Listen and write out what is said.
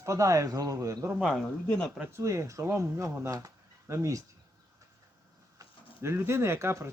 Спадає з голови. Нормально. Людина працює, шолом у нього на місці. Для людини, яка працює.